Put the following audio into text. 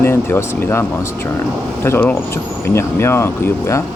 되었습니다. Monster. 사실 어려운 거 없죠. 왜냐하면 그게 뭐야?